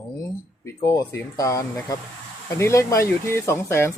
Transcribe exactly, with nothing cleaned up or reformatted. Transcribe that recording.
วีโก้สีน้ำตาลนะครับ อันนี้เลขไมล์อยู่ที่